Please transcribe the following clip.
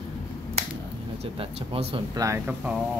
เราจะตัดเฉพาะส่วนปลายก็พอ